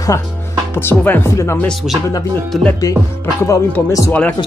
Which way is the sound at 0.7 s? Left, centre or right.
Left.